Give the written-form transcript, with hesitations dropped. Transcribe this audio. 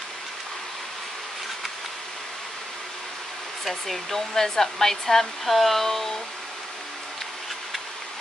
It says here, don't mess up my tempo.